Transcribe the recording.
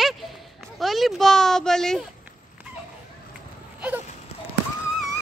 ওলি বাবালে।